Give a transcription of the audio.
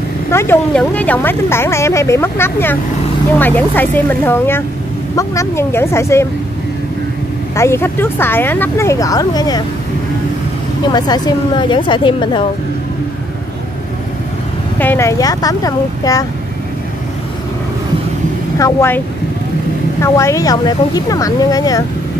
Nói chung những cái dòng máy tính bảng này em hay bị mất nắp nha, nhưng mà vẫn xài sim bình thường nha. Mất nắp nhưng vẫn xài sim. Tại vì khách trước xài á, nắp nó hay gỡ lắm cả nhà. Nhưng mà xài sim vẫn xài thêm bình thường. Cây này giá 800k. Huawei. Huawei cái dòng này con chip nó mạnh nha cả nhà.